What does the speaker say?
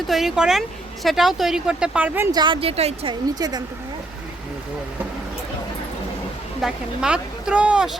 তৈরি করেন সেটাও তৈরি করতে পারবেন, যার যেটা ইচ্ছা। নিচে দেন তো ভাইয়া। দেখেন মাত্র।